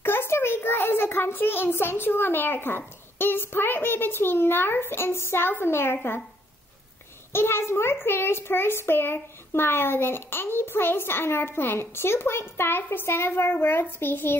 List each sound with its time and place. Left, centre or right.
0.0 s a child's voice: left
7.3 s a child's voice: left